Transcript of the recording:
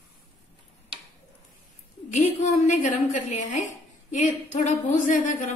घी को हमने गरम कर लिया है। ये थोड़ा बहुत ज्यादा गरम।